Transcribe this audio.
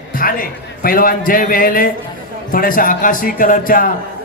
ठाणे. पैलवान जय वेहले थोड्याशा आकाशी कलरच्या.